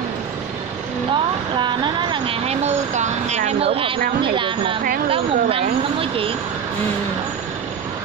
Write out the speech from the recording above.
Đó là nó nói là ngày 20, còn ngày 20 Làm đủ một năm ai mà không đi làm thì được một tháng là tới mùng lương cơ bản. 5 nó mới chuyển. Ừ.